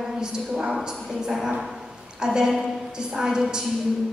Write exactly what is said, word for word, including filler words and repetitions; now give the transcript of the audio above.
Used to go out and things like that. I then decided to.